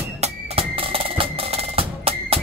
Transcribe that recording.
(no speech)